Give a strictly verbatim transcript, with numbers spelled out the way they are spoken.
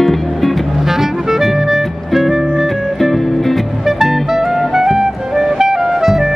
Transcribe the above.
(no speech)